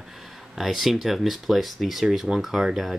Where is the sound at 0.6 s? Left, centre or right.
Centre.